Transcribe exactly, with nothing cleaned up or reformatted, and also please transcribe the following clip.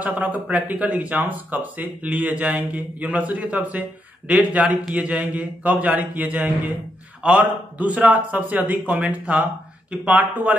छात्राओं के practical exams कब से लिए जाएंगे, यूनिवर्सिटी की तरफ से डेट जारी किए जाएंगे, कब जारी किए जाएंगे। और दूसरा सबसे अधिक कमेंट था कि पार्ट टू वाले।